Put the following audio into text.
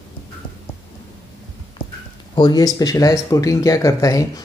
और ये specialised protein क्या करता है?